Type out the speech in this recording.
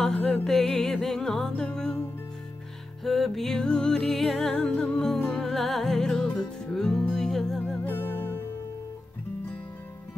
Her bathing on the roof, her beauty and the moonlight overthrew you.